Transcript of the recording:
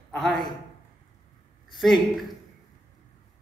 I think.